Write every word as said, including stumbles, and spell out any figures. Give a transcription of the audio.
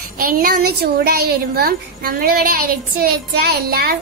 എണ്ണ ഒന്ന് ചൂടായി വരുമ്പം നമ്മളിവിടെ അരച്ചു വെച്ച എല്ലാ